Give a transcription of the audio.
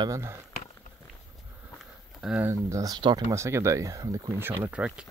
And starting my second day on the Queen Charlotte trek.